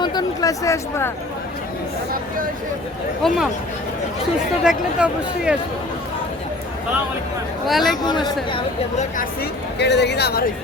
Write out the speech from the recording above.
মতন ক্লাসে আসবা। ওমা, সুস্থ থাকলে তো অবশ্যই আসবো। ওয়ালাইকুম আসসালাম। কেটে দেখি। আমার।